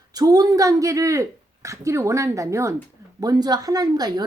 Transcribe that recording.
좋은 관계를 갖기를 원한다면 먼저 하나님과